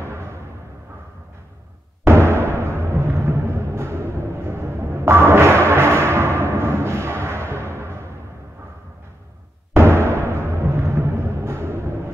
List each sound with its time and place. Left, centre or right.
0.0 s timpani: right
2.0 s music: right
9.8 s music: right